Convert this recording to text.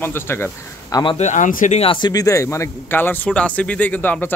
50 টাকার। আমাদের আনশেডিং আছে বিদায়, মানে কালার স্যুট আছে বিদায় কিন্তু আমরা।